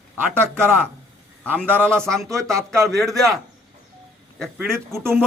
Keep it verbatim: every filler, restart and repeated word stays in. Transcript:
अटक करा. आमदाराला सांगतोय, तात्काळ भेट द्या. एक पीडित कुटुंब.